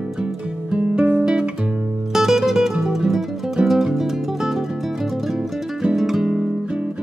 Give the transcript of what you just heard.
(no speech)